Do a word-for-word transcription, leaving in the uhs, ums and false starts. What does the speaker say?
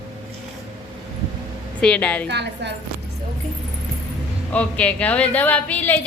શેડારી. કાલે સારું થઈ જશે, ઓકે. ઓકે, હવે દવા પી લેજો.